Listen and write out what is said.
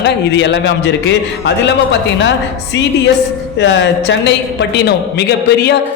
இது எல்லாமே அமைஞ்சிருக்கு. அது இல்லாமல் பார்த்தீங்கன்னா சிடிஎஸ் சென்னை பட்டினம் மிகப்பெரிய